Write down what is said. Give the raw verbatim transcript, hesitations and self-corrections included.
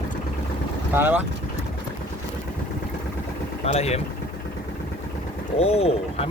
ปลาอะไรวะ ปลาอะไรเหม โอ้หาย